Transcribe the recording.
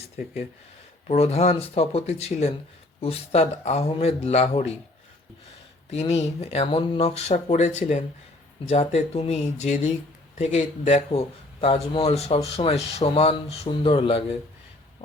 থেকে। প্রধান স্থপতি ছিলেন উস্তাদ আহমেদ লাহোরি। তিনি এমন নকশা করেছিলেন যাতে তুমি যেদিক থেকেই দেখো, তাজমহল সবসময় সমান সুন্দর লাগে।